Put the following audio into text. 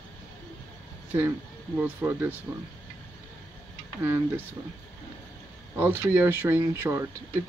Same goes for this one and this one. All three are showing short. It